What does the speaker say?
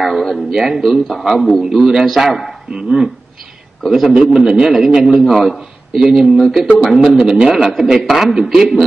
Hình dáng, tuổi thọ, buồn vui ra sao. Còn cái sanh tử minh là nhớ lại cái nhân luân hồi. Ví dụ như cái túc mạng minh thì mình nhớ là cách đây 80 kiếp.